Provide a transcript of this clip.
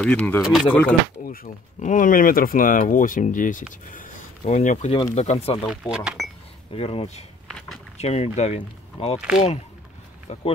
Видно даже, насколько. Видно, как он вышел. Ну, миллиметров на 8-10. Его необходимо до конца, до упора вернуть. Чем-нибудь давим. Молотком. Такой.